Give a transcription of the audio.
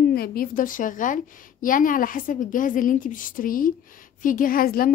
بيفضل شغال، يعني على حسب الجهاز اللي انت بتشتريه. في جهاز لما.